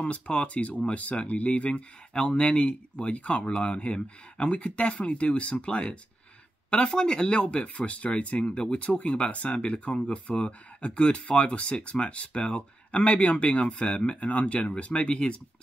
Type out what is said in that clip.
Thomas Partey's almost certainly leaving. Elneny, well, you can't rely on him. And we could definitely do with some players. But I find it a little bit frustrating that we're talking about Sambi Lokonga for a good 5 or 6 match spell. And maybe I'm being unfair and ungenerous. Maybe his